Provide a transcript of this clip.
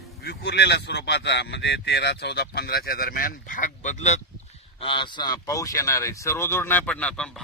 विखुरलेल्या स्वरूपाचा, म्हणजे 13, 14, 15च्या दरम्यान भाग बदलत पाऊस येणार आहे. सर्वदूर नाही पडणार, पण.